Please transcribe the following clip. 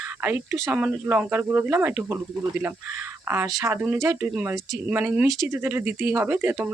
আর একটু সামান্য একটু লঙ্কার গুঁড়ো দিলাম, আর একটু হলুদ গুঁড়ো দিলাম। আর স্বাদ অনুযায়ী একটু মানে মিষ্টি তো এটা দিতেই হবে, তো তোমরা।